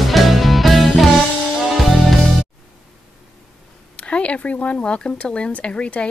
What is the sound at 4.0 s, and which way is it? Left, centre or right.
Speech, left.